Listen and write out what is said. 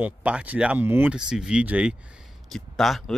Compartilhar muito esse vídeo aí, que tá